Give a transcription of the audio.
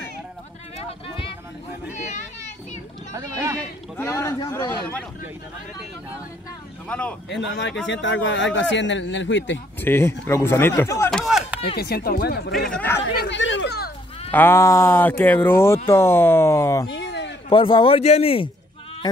Es normal que sienta algo así en el juite. Sí, los gusanitos. Es que siento bueno, pero... ¡Ah, qué bruto! Por favor, Jenny.